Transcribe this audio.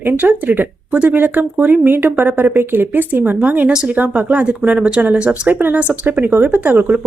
என்றால் திருடன். புது விளக்கம் கூறி மீண்டும் பரபரப்பை கிளப்பிய சீமான். வாங்க என்ன சொல்லிக்காம பார்க்கலாம். அதுக்கு முன்னாடி நம்ம சேனலை சப்ஸ்கிரைப் பண்ணலாம், சப்ஸ்கிரைப் பண்ணிக்கோங்க. இப்போ தகவலுக்குள்ள.